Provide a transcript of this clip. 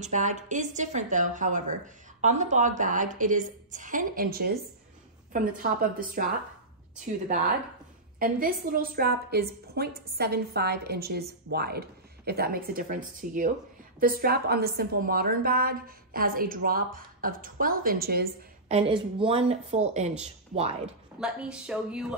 Bag is different though, however. On the Bogg bag, it is 10 inches from the top of the strap to the bag. And this little strap is 0.75 inches wide, if that makes a difference to you. The strap on the Simple Modern bag has a drop of 12 inches and is 1 full inch wide. Let me show you.